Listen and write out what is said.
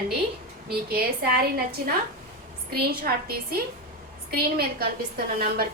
అండి. మీకు ఏ శారీ నచ్చినా స్క్రీన్ షాట్ తీసి స్క్రీన్ మీద కనిపిస్తున్న నెంబర్.